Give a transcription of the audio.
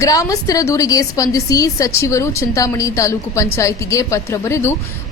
ಗ್ರಾಮಸ್ಥರ ದೂರಿಗೆ ಸ್ಪಂದಿಸಿ ಸಚಿವರು ಚಿಂತಾಮಣಿ ತಾಲೂಕು ಪಂಚಾಯಿತಿಗೆ ಪತ್ರ ಬರೆದು.